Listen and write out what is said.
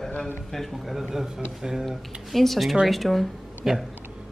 Facebook Insta-stories doen. Ja.